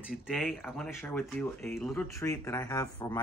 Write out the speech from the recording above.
Today, I want to share with you a little treat that I have for my